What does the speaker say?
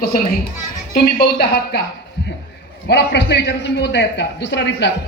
तसं नाही. तुम्ही बौद्ध आहात का? मला प्रश्न विचारला, तुम्ही बौद्ध आहेत का? दुसरा रिप्लाय.